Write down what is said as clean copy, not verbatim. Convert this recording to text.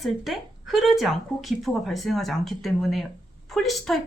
때 흐르지 않고 기포가 발생하지 않기 때문에 폴리시 타입.